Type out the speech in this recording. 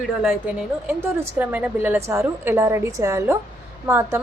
వీడియోలో అయితే నేను ఎంతో రుచికరమైన బిళ్ళల చారు ఎలా రెడీ చేయాలో మా అత్తమ్మ.